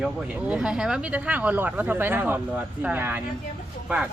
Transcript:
ยวบ่เห็น โอ้ ให้ว่ามีแต่ทางอ่อนหลอดว่าเท่าไปเนาะพ่อ ทางอ่อนหลอดที่งานนี่ฟาก